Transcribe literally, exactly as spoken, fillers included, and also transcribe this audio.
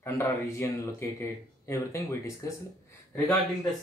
Tundra region located, everything we discussed. Regarding the